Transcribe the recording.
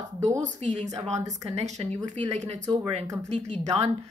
Those feelings around this connection, you would feel like, you know, it's over and completely done.